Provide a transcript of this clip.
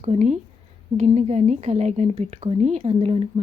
గిన్నె కానీ కళాయి కానీ పెట్టుకొని అందులోనికి.